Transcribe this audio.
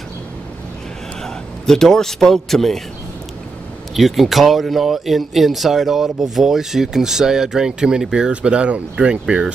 The door spoke to me. You can call it an inside audible voice. You can say I drank too many beers, but I don't drink beers.